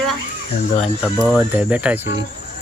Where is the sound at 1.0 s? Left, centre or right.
Centre.